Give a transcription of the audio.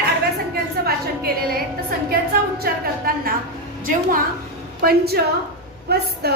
आडव्या संख्यांचं वाचन केलेलं आहे. तर संख्यांचा उच्चार करताना जेव्हा पंच, पस्त.